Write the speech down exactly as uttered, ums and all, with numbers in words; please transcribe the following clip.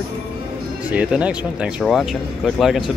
See you at the next one. Thanks for watching. Click like and subscribe.